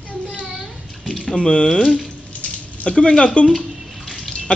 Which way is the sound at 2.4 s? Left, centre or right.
Left.